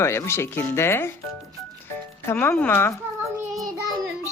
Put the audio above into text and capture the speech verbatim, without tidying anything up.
Böyle bu şekilde. Tamam mı? Tamam, yeri.